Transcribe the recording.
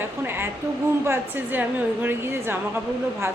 এখন এত ঘুম পাচ্ছে যে আমি ওই ঘরে গিয়ে জামা কাপড়গুলো ভাঁজ।